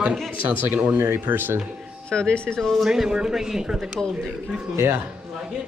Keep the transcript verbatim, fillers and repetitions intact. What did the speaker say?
Sounds like an ordinary person. So this is all what they were bringing for the gold dig. Yeah.